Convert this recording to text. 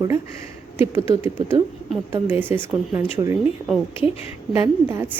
కూడా తిప్పుతూ తిప్పుతూ మొత్తం వేసేసుకుంటున్నాను చూడండి. Okay, done, that's.